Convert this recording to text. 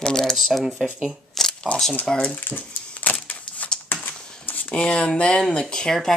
Numbered out of 750. Awesome card. And then the care